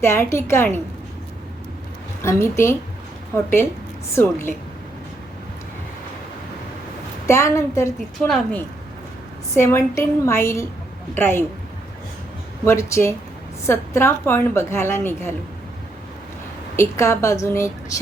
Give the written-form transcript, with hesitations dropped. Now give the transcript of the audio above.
त्या ठिकाणी आम्ही ते हॉटेल सोडले. त्यानंतर तिथून आम्ही 17 माईल ड्राईव्ह वरचे 17 पॉईंट बघायला निघालो. एका बाजूने.